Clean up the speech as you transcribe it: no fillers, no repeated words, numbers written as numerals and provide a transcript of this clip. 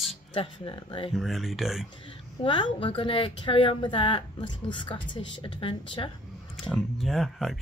Definitely. You really do. Well, we're going to carry on with our little Scottish adventure. And yeah, hope